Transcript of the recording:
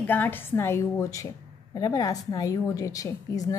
ગાંઠ સ્નાયુઓ છે, બરાબર? આ સ્નાયુઓ જે છે.